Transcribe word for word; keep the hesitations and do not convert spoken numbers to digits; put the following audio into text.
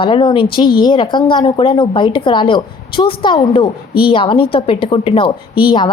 వలలో నుంచి ఏ రకంగానూ కూడా నువ్వు బయటకు రాలేవు. చూస్తా ఉండు, ఈ అవనితో పెట్టుకుంటున్నావు. ఈ అవ.